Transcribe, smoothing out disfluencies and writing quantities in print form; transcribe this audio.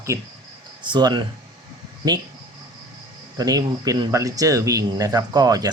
กิจ ส่วน mix ตัวนี้เป็น Bollinger Wing นะครับ ก็จะ